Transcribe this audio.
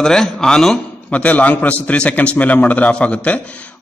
ಆನು ಮತ್ತೆ long press 3 seconds ಮೇಲೆ ಮಾಡಿದ್ರೆ ಆಫ್ ಆಗುತ್ತೆ.